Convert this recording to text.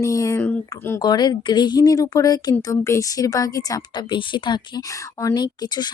ঘরের গৃহিণীর উপরে কিন্তু বেশিরভাগই চাপটা বেশি থাকে অনেক কিছু।